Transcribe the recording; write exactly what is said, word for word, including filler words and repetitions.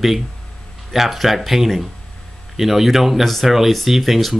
Big abstract painting. You know, you don't necessarily see things from